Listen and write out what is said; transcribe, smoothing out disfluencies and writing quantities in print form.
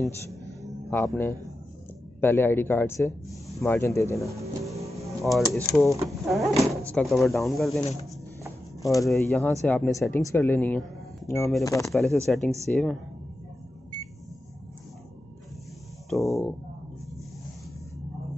Inch आपने पहले ID card से मार्जिन दे देना और इसको इसका कवर डाउन कर देना और यहाँ से आपने सेटिंग्स कर लेनी है। यहाँ मेरे पास पहले से सेटिंग्स सेव हैं, तो।